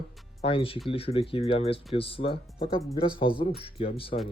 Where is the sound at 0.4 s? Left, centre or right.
Left.